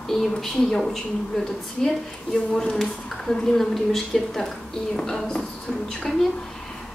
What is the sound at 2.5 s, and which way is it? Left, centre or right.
A woman's voice, centre.